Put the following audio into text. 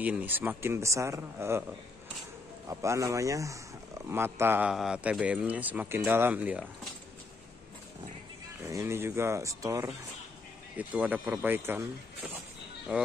Ini semakin besar apa namanya, mata TBM-nya semakin dalam dia. Nah, ini juga store itu ada perbaikan.